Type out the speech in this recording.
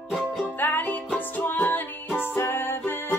Well, that equals 27.